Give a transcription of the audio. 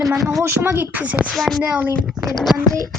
Ben de hoşuma gitti ses. Ben de alayım dedim. Ben de.